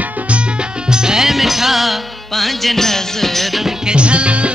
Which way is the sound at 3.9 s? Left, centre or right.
Right.